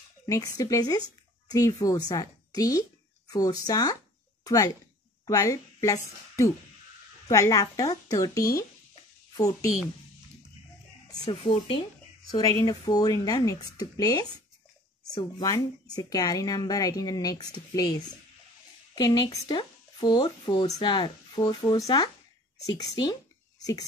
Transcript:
Next place is 3 4s are 3 4s are 12. 12 plus 2. 12 after 13, 14. So 14. So write in the 4 in the next place. So 1 is a carry number, write in the next place. Okay, next 4 4s are 4 4s are 16. 16.